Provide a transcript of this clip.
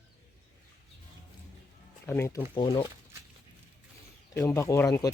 Kami itong puno. Ito yung bakuran ko.